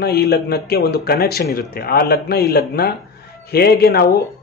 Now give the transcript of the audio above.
ಈ ಲಗ್ನಕ್ಕೆ ಒಂದು ಕನೆಕ್ಷನ್ ಇರುತ್ತೆ. ಆ ಲಗ್ನ ಈ ಲಗ್ನ ಹೇಗೆ ನಾವು